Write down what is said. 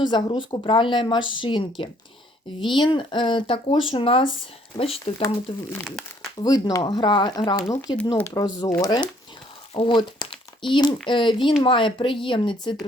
Загрузку пральної машинки. Він також у нас, бачите, там от видно гранулки, дно прозоре. От. І він має приємний цитрусовий.